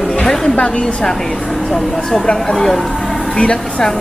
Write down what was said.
Malaking bagay yun sa akin. Sobrang ano yun, bilang isang